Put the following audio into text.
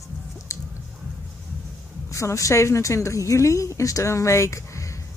Vanaf 27 juli is er een week.